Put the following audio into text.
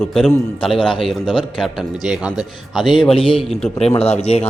பெரும் தலைவராக இருந்தவர் கேப்டன் விஜயகாந்த். அதே வழியே இன்று பிரேமலதா விஜயகாந்த்.